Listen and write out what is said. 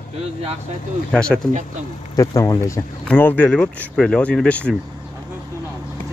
O'zi yaxshi aytib. Yaxshi aytdimmi? Katta mol. Katta mol lekin. 16 deylik bo'lib tushib qo'yaylik, ozgina 500 ming.